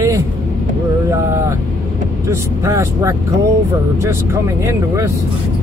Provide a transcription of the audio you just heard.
We're just past Wreck Cove, or just coming into it.